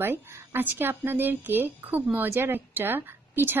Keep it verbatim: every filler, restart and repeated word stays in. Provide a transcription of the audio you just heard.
আজকে আপনাদেরকে খুব মজার একটা পিঠা।